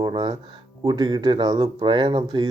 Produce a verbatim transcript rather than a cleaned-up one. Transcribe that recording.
கூட்டிக்கிட்டு நான் வந்து பிரயாணம் செய்து.